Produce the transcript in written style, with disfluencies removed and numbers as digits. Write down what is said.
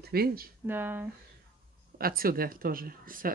Видишь? Да. Отсюда тоже.